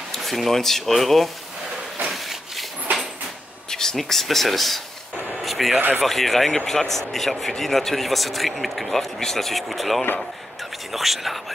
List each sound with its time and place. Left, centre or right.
0.1 s speech: centre
2.0 s a sound: centre
3.7 s a sound: centre
4.0 s speech: centre
5.8 s speech: right
6.0 s speech: centre